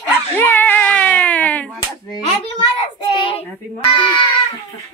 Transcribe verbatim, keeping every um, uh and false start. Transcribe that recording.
Yeah! Happy Mother's Day. Happy Mother's.